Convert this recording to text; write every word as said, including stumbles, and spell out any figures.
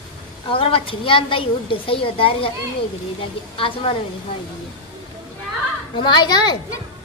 अगर वह छिरियान तई उड सही होता है उन्हें गिरे जाके आसमान में दिखाई दिए। हम आए जाएं।